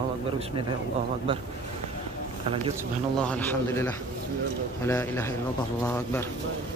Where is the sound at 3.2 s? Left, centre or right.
Centre.